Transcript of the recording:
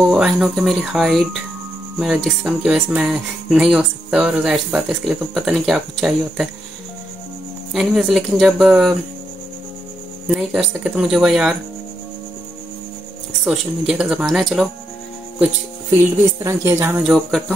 I know कि मेरी height, मेरा जिस्म की वजह से मैं नहीं हो सकता और ज़ाहिर सी बात है इसके लिए तो पता नहीं क्या कुछ चाहिए होता है। एनीवेज, लेकिन जब नहीं कर सके तो मुझे हुआ यार सोशल मीडिया का ज़माना है, चलो कुछ फील्ड भी इस तरह की है जहाँ मैं जॉब करता हूँ।